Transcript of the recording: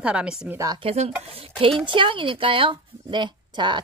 사람 있습니다. 개인 취향이니까요. 네. 자.